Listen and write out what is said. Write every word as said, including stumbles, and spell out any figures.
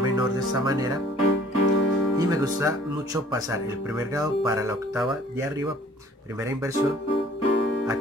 Menor de esta manera. Y me gusta mucho pasar el primer grado para la octava de arriba, primera inversión.